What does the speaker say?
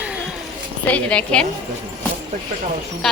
এই যে দেখেন। প্রত্যেকটা কালার সুন্দর।